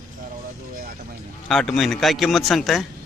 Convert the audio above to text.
8 महिने. काय किंमत सांगताय?